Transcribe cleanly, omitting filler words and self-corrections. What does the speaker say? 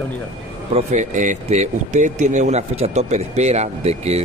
Unidad. Profe, usted tiene una fecha tope de espera de que